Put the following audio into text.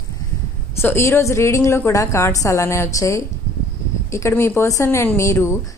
So ఈరోజు రీడింగ్లో కూడా cards అలానే వచ్చాయి. ఇక్కడ మీ పర్సన్ అండ్ మీరు.